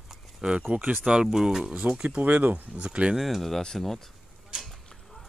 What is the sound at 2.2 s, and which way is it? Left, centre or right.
Speech, right.